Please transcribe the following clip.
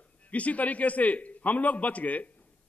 किसी तरीके से हम लोग बच गए।